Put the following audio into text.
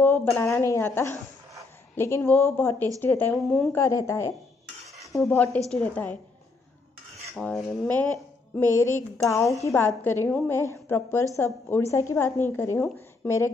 बनाना नहीं आता, लेकिन वो बहुत टेस्टी रहता है। वो मूंग का रहता है, वो बहुत टेस्टी रहता है। और मैं मेरे गांव की बात कर रही हूँ, मैं प्रॉपर सब उड़ीसा की बात नहीं कर रही हूँ। मेरे।